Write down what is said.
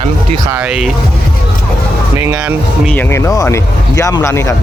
ที่ขาย ในงานมีอย่างนี้เนาะนี่ย่ำร้านนี้ครับ